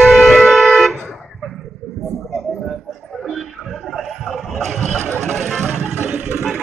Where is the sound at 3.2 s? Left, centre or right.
Centre.